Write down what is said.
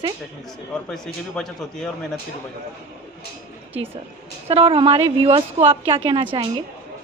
Technique से, और पैसे की भी बचत होती है और मेहनत की भी बचत होती है। जी सर। सर और हमारे व्यूअर्स को आप क्या कहना चाहेंगे?